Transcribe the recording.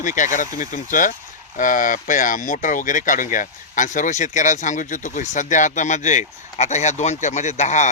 तुम्ही काय करा, तुम्ही तुमचं मोटर वगैरे काढून घ्या. आणि सर्व शेतकऱ्याला सांगू इच्छितो की सध्या आता म्हणजे आता ह्या दोनच्या म्हणजे 10.